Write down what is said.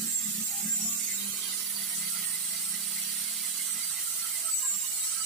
(no speech)